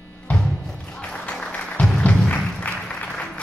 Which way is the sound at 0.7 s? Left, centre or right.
Centre.